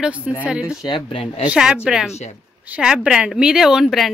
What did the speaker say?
వస్తుంది సార్ ఇది? Shab brand. Shab brand. Shab brand మీదే ఓన్ బ్రాండ్.